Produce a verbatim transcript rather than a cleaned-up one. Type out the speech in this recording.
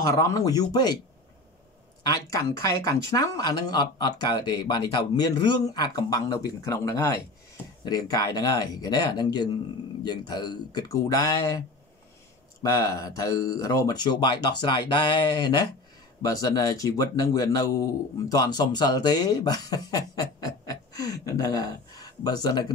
អារម្មណ៍ហ្នឹងវាយូរពេក អាចកាន់ខែកាន់ឆ្នាំ អាហ្នឹងអត់អត់កើតទេ។ បានន័យថាមានរឿងអាចកំបាំងនៅពីខាងក្នុងហ្នឹងហើយ រាងកាយហ្នឹងហើយគេណា អាហ្នឹងយើងយើងត្រូវគិតគូរដែរ បាទ ត្រូវរកមធ្យោបាយដោះស្រាយដែរណា បើសិនជីវិតហ្នឹងវានៅមិនទាន់សុំសិលទេ បាទ ហ្នឹងហើយ បើសិន។